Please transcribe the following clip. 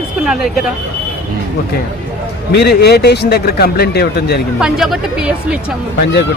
తీసుకున్న దగ్గర. ఓకే, మీరు ఏ స్టేషన్ దగ్గర కంప్లైంట్ ఇవ్వటం జరిగింది? పంజాగుట్ట పిఎస్లో ఇచ్చాము. పంజాగుట్ట.